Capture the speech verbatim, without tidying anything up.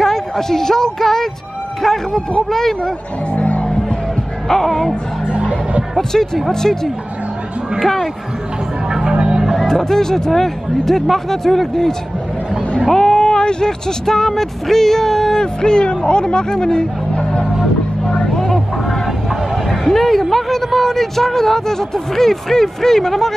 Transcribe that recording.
Kijk, als hij zo kijkt, krijgen we problemen. Oh oh. Wat ziet hij? Wat ziet hij? Kijk. Dat is het, hè. Dit mag natuurlijk niet. Oh, hij zegt ze staan met free, free. Oh, dat mag helemaal niet. Oh. Nee, dat mag helemaal niet. Zag je dat? Hij zat te free, free, free. Maar dat mag.